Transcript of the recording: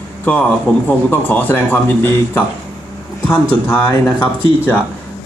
ก็ผมคงต้องขอแสดงความยินดีกับ ท่านสุดท้ายนะครับที่จะ